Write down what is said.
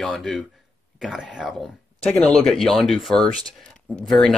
Yondu, gotta have them. Taking a look at Yondu first, very